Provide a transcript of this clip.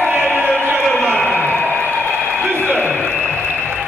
Ladies and gentlemen, Mr.